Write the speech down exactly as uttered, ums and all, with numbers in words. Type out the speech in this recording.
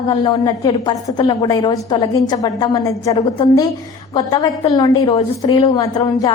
భాగంలో ఉన్న చెడు పరిస్థితులను కూడా ఈరోజు తొలగించబడ్డం అనేది జరుగుతుంది. కొత్త వ్యక్తుల నుండి ఈ రోజు స్త్రీలు మాత్రం.